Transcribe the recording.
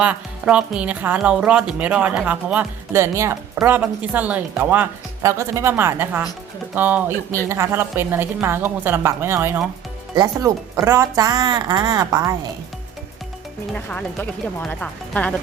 ว่ารอบนี้นะคะ เรารอดหรือไม่รอดนะคะ เพราะว่าเหลือเนี่ยรอดมาทุกซีซั่นเลย แต่ว่าเราก็จะไม่ประมาทนะคะ ก็ยุคนี้นะคะ ถ้าเราเป็นอะไรขึ้นมาก็คงจะลำบากไม่น้อยเนาะและสรุปรอดจ้าไป นี้นะคะเหลินก็อยู่ที่เดอะมอลล์แล้วจ้ะตอนอาจจะ